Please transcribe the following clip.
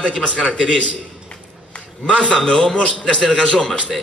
Και μας χαρακτηρίζει. Μάθαμε όμως να συνεργαζόμαστε.